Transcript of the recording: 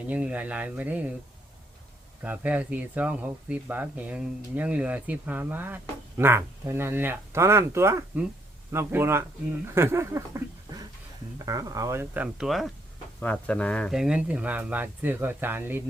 ยังเหลือหลายไม่ได้ กาแฟสี่ซอง60 บาทยังเหลือ15 บาท นั่น เท่านั้นแหละ เท่านั้นตัว อืม น้ำปูเนาะ อืม เอาจังซั่นตัววาสนา แต่เงิน15 บาทซื้อข้าวสารลิตร